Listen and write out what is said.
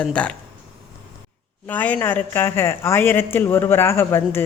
தந்தார். நாயனாருக்காக ஆயிரத்தில் ஒருவராக வந்து.